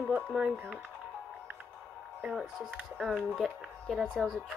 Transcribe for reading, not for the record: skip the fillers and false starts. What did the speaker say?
Block minecart. Now let's just get ourselves a